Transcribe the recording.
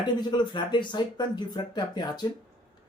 ফ্ল্যাটের বেসিক্যালি ফ্ল্যাটের site plan, যে ফ্ল্যাটটা আপনি আছেন।